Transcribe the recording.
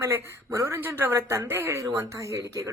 ಆಮೇಲೆ ಮನೋರಂಜನ್ ರವರ ತಂದೆ ಹೇಳಿರುವಂತಹ ಹೇಳಿಕೆಗಳು.